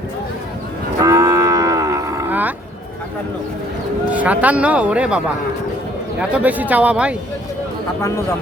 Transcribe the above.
হ্যাঁ, 57। ওরে বাবা, এত বেশি চাওয়া ভাই। 56 দাম।